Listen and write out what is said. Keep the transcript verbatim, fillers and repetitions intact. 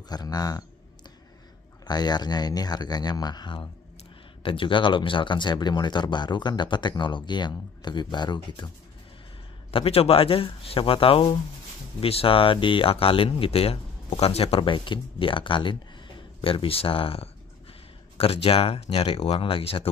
Karena layarnya ini harganya mahal. Dan juga kalau misalkan saya beli monitor baru kan dapat teknologi yang lebih baru gitu. Tapi coba aja, siapa tahu bisa diakalin gitu ya. Bukan saya perbaikin, diakalin biar bisa kerja nyari uang lagi satu.